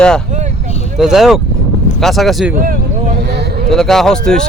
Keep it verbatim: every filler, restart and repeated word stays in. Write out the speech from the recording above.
তো যাই হোক, কাছাকাছি হইব। তাহলে কা হস্ত হইছে।